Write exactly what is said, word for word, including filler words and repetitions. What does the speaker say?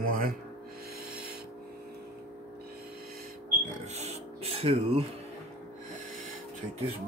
One. That's two. Take this.